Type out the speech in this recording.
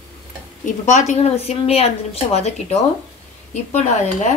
இப்போ பார்த்தீங்கன்னா நம்ம சிம்லேயே 5 நிமிஷம் வதக்கிட்டோம். இப்போ நான் அதில்